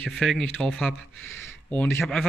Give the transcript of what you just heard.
Felgen ich drauf habe. Und ich habe einfach